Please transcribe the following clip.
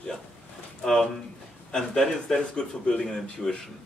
Yeah. And that is good for building an intuition.